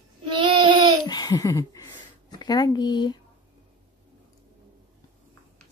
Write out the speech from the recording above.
Sekali lagi.